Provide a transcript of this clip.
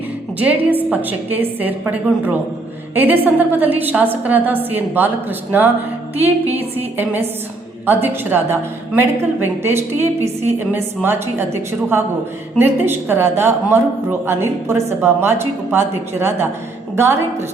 JDS ಪಕ್ಷಕ್ಕೆ ಸೇರ್ಪಡೆಗೊಂಡರು. ಇದೇ ಸಂದರ್ಭದಲ್ಲಿ ಶಾಸಕರಾದ ಸಿಎನ್ ಬಾಲಕೃಷ್ಣ, ಟಿಎಪಿಸಿಎಂಎಸ್ ಅಧ್ಯಕ್ಷರಾದ ಮೆಡಿಕಲ್ ವೆಂಕಟೇಶ್, ಟಿಎಪಿಸಿಎಂಎಸ್ ಮಾಜಿ ಅಧ್ಯಕ್ಷರು ಹಾಗೂ ನಿರ್ದೇಶಕರಾದ ಮರೂರು ಅನಿಲ್, ಪುರಸಭಾ ಮಾಜಿ ಉಪಾಧ್ಯಕ್ಷರಾದ ಗಾರೆ ಕೃಷ್ಣ.